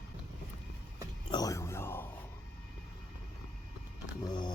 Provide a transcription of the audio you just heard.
어이구야.